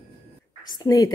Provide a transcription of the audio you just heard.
ಸ್ನೇಹಿತರೆ.